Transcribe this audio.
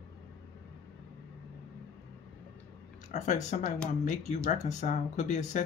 I feel like somebody want to make you reconcile. Could be a